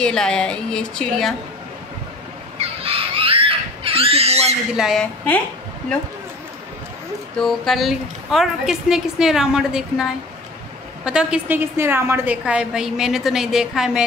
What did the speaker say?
ये लाया है, ये चिड़िया उनकी बुआ ने दिलाया है, हैं लो। तो कल और किसने किसने रावण देखना है बताओ, किसने किसने रावण देखा है भाई? मैंने तो नहीं देखा है।